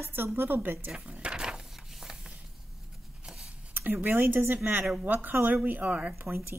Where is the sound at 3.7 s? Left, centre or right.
Right.